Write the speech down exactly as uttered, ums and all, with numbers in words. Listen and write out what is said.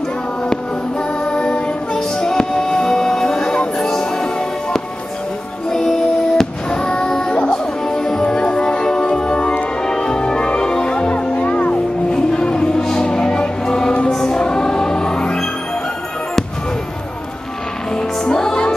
All our wishes will come true. You wish upon a star makes no.